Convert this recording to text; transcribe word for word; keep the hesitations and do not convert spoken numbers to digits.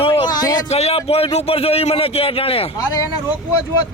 તું કયા પોઈન્ટ ઉપર છો એ મને કે અટાણે. મારે એને રોકવો જ હોત.